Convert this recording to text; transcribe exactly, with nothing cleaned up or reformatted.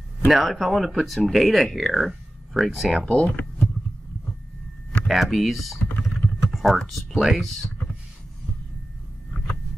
Now, if I want to put some data here, for example, Abby's Parts Place.